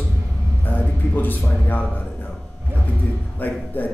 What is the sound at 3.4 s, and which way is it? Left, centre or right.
Speech, left.